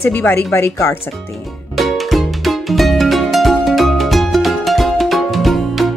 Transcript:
भी बारीक बारीक काट सकते हैं।